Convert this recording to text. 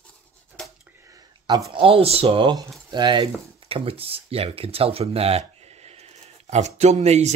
I've also, we can tell from there, I've done these